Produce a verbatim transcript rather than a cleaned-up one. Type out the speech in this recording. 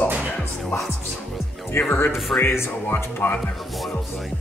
Salt, guys. Lots of salt. You ever heard the phrase, a watch pot never boils?